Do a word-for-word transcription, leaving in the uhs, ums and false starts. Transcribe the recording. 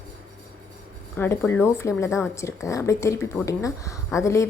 அடுப்பு லோ ஃப்ளேமில் தான் வச்சுருக்கேன். அப்படியே திருப்பி போட்டிங்கன்னா அதிலே.